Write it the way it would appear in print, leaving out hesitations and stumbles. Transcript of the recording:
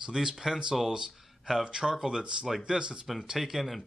So these pencils have charcoal that's like this. It's been taken and